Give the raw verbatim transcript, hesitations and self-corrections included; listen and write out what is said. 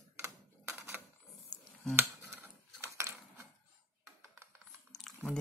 Hmm.